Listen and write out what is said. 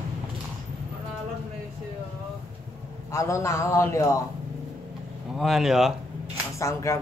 Alon-alon yo. Aman ya. Asam.